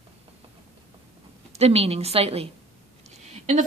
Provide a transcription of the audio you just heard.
the meaning slightly. In the